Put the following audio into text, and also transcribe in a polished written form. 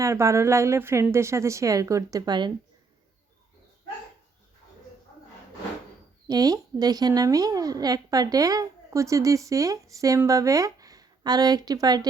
আর ভালো লাগলে ফ্রেন্ডদের সাথে শেয়ার করতে পারেন। এই দেখেন আমি এক পাটে কুচি দিছি, সেমভাবে আরও একটি পার্টে।